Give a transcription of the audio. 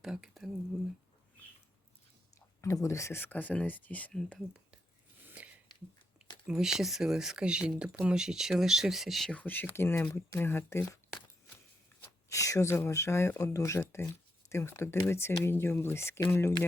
Так і так буде. Да буде все сказане, здійснено, так буде. Вищі сили, скажіть, допоможіть, чи лишився ще хоч який-небудь негатив, що заважає одужати тим, хто дивиться відео, близьким людям.